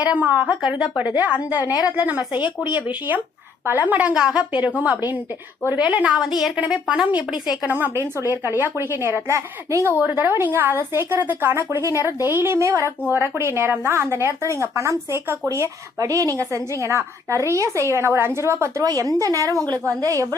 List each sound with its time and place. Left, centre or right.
0.0 s speech: centre
5.8 s a woman's voice: centre
8.2 s a woman's voice: right
10.0 s a woman's voice: right
18.9 s a woman's voice: right